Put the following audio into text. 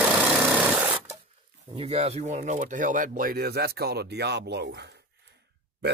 And you guys who want to know what the hell that blade is, that's called a Diablo.